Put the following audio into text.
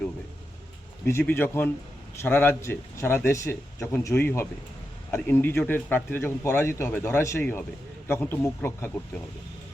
বেরোবে। বিজেপি যখন সারা রাজ্যে, সারা দেশে যখন জয়ী হবে আর ইন্ডি জোটের প্রার্থীরা যখন পরাজিত হবে, ধরাশায়ী হবে, তখন তো মুখ রক্ষা করতে হবে।